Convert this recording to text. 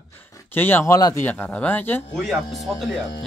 Kelgan holatiga qarab, aka. Qo'yyapmiz, sotilyapti.